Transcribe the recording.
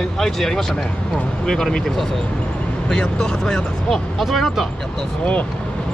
愛知でやりましたね。上から見ても。そうそう。これやっと発売になったんですよ。あ、発売になった。やっと。お。